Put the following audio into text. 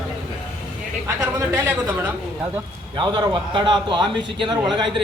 ಆ ಥರ ಬಂದ್ರೆ ಟ್ಯಾಲಿ ಆಗುತ್ತಾ ಮೇಡಮ್? ಯಾವ್ದಾರ ಒತ್ತಡ ಅಥವಾ ಆಮಿಷಕ್ಕೆ ಏನಾರು ಒಳಗಾಯ್ದ್ರೆ.